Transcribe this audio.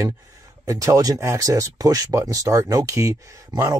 Intelligent access, push button start, no key, mono.